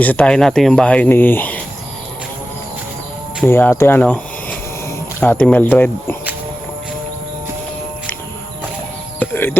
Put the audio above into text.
Bisitahin natin yung bahay ni Ate ano, Ate Mildred. Ito.